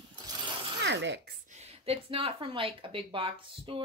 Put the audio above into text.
Salix. That's not from like a big box store.